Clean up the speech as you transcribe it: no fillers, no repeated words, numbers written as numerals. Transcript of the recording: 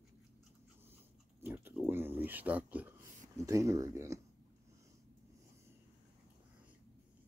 You have to go in and restock the container again.